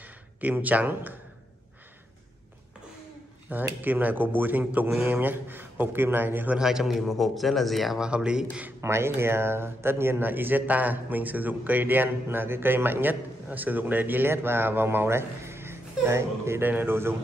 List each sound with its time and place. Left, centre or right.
0.0 s speech: centre
3.4 s speech: centre